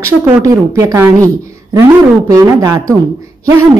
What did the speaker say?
लक्षकोटिरूप्यकाणि ऋणरूपेण दातुं ह्यः।